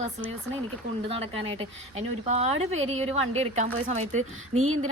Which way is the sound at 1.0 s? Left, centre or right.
Centre.